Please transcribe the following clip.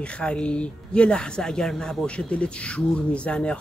می‌خری، یه لحظه اگر نباشه دلت شور می‌زنه.